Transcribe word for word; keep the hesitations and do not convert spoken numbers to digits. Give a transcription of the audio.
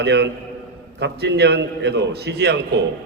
년 갑진년에도 쉬지 않고.